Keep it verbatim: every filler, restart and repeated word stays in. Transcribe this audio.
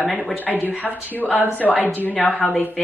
Which I do have two of, so I do know how they fit.